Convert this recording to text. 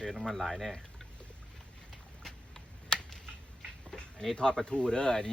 น้ำมันหลายแน่ อันนี้ทอดปลาทูเด้ออันนี้.